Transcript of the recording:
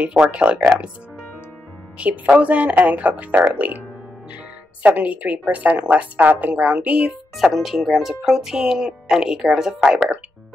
4 kilograms. Keep frozen and cook thoroughly. 73% less fat than ground beef, 17 grams of protein, and 8 grams of fiber.